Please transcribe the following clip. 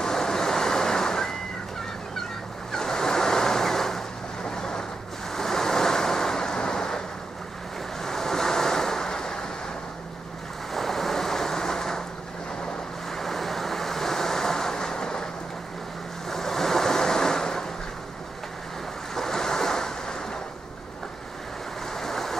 (no speech)